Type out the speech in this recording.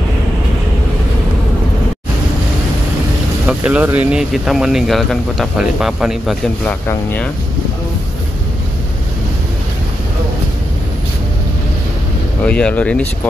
Oke lur, ini kita meninggalkan kota Balikpapan, ini bagian belakangnya. Oh iya lur, ini sekolah.